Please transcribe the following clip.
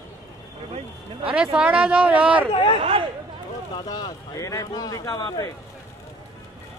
अरे साइड आ जाओ यार। ये नहीं बूम दिखा वहाँ पे।